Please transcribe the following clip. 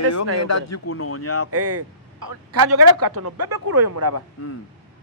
Eyo ngenda gikunoonyaako. Kanjogereko katono. Bebe Cool oyo mulaba.